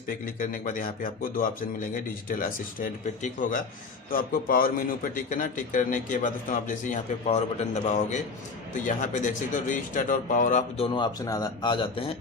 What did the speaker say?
पे क्लिक करने के बाद यहाँ पे आपको दो ऑप्शन मिलेंगे, डिजिटल असिस्टेंट पे टिक होगा तो आपको पावर मेनू पे टिक करना। टिक करने के बाद दोस्तों आप जैसे यहाँ पे पावर बटन दबाओगे तो यहाँ पे देख सकते हो रीस्टार्ट और पावर ऑफ दोनों ऑप्शन आ जाते हैं।